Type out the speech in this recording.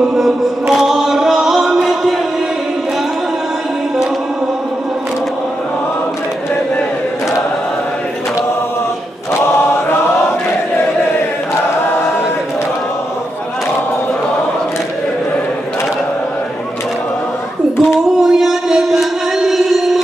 آرام دل لیلا، گوید به علی.